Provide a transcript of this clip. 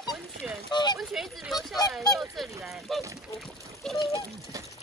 温泉，温泉一直流下来到这里来。